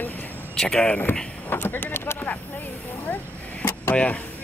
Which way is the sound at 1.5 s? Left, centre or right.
Left.